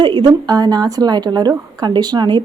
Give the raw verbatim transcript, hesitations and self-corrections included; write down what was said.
ഇതും നാച്ചുറൽ ആയിട്ടുള്ളൊരു കണ്ടീഷണറാണ്. ഈ.